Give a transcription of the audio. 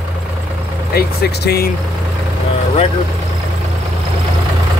816 record.